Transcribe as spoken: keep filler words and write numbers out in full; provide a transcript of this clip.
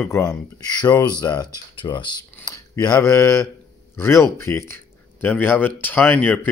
Shows that to us. We have a real peak, then we have a tinier peak.